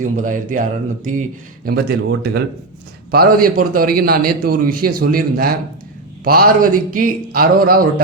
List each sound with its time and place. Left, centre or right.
0.0 s a man's voice: right